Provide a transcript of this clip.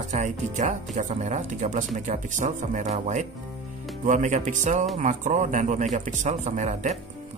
Pakai tiga kamera, 13 megapiksel kamera wide, 2 megapiksel makro, dan 2 megapiksel kamera depth.